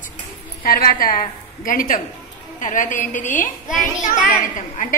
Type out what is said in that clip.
తర్వాత గణితం. తర్వాత ఏంటిది? గణితం. అంటే.